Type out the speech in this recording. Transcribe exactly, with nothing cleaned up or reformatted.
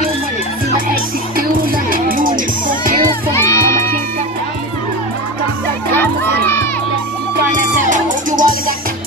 Money. See my ex, he still love me. You niggas gon' kill for me. All my chains got diamonds in it. My got diamonds in it. You find that hell. I hope your wallet got.